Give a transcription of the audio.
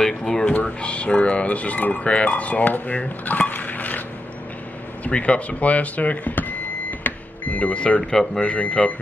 Lake Lure Works, or this is Lurecraft salt here. 3 cups of plastic. Into a third cup measuring cup.